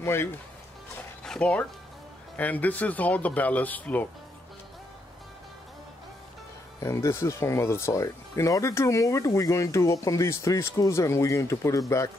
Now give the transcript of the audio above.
My part, and this is how the ballast look. And this is from other side. In order to remove it, we're going to open these three screws and we're going to put it back.